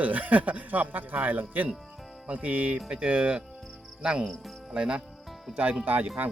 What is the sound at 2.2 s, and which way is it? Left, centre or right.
Speech, right.